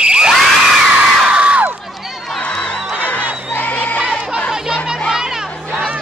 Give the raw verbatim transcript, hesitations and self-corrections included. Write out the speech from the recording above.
Chicas, cuando yo me muera.